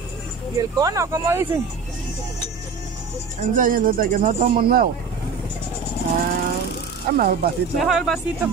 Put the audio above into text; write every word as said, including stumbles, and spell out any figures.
¿Y el cono, cómo dice? Enséñale que no tomo nuevo. Ah, mejor vasito. Mejor el vasito.